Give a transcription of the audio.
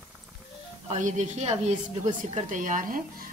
और ये देखिए अब ये बिल्कुल सिककर तैयार है।